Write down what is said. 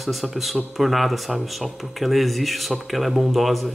Dessa pessoa por nada, sabe? Só porque ela existe, só porque ela é bondosa.